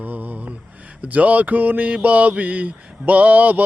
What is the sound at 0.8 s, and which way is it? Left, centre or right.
Speech, right.